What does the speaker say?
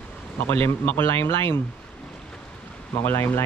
Makulimlim. Makulimlim.